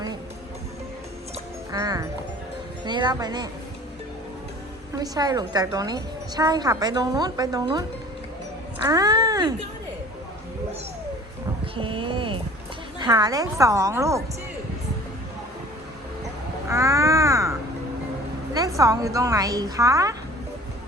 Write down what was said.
นี่ นี่แล้วไปนี่ ไม่ใช่ลูกจากตรงนี้ ใช่ค่ะ ไปตรงนู้น ไปตรงนู้น โอเค หาเลข2ลูก เลข2อยู่ตรงไหนอีกคะ?